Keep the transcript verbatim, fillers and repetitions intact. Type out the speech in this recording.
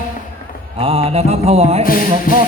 อ่านะครับถวายองค์หลวงพ่อ